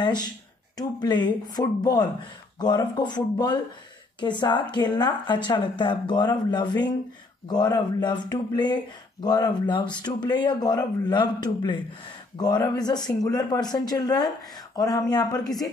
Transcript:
Dash to play football. Gaurav को football के साथ खेलना अच्छा लगता है। अब Gaurav loving, Gaurav love to play, Gaurav loves to play या Gaurav love to play. Gaurav is a singular person children, और हम यहाँ पर किसी